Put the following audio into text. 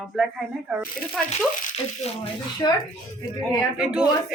Black high neck. আৰু এইটো চাৰ্টটো? এইটো shirt, এইটো।